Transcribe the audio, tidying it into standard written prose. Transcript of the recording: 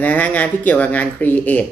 นะฮะงานที่เกี่ยวกับงาน create.